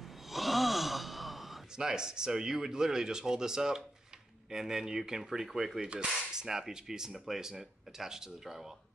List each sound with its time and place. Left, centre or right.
0.3 s a sound: centre
1.8 s speech: centre
5.8 s speech: right
6.3 s speech: centre